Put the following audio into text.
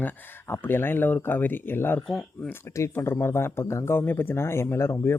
அப்படியெல்லாம் இல்லை ஒரு காவேரி, எல்லாருக்கும் ட்ரீட் பண்ணுற மாதிரி தான். இப்போ கங்காவுமே பார்த்தீங்கன்னா என் மேலே ரொம்பவே.